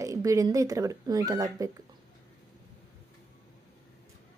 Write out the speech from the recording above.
ಬೀಡಿಂದ ಈ ಥರ ಯೂನಿಟಲ್ಲಿ ಹಾಕಬೇಕು.